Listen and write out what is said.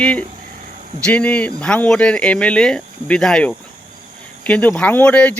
যিনি ভাঙড়ের এমএলএ বিধায়ক, কিন্তু ভাঙড়ে।